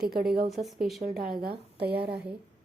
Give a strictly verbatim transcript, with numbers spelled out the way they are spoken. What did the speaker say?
ते कडेगावचा स्पेशल डाळगा तयार आहे.